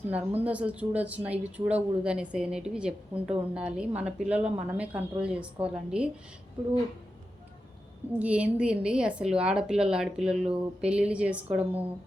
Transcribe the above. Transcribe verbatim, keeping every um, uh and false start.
ముందు అసలు చూడొచ్చునా, ఇవి చూడకూడదు అనేసి అనేటివి చెప్పుకుంటూ ఉండాలి. మన పిల్లలు మనమే కంట్రోల్ చేసుకోవాలండి. ఇప్పుడు ఏంది అండి అసలు ఆడపిల్లలు ఆడపిల్లలు పెళ్ళిళ్ళు చేసుకోవడము.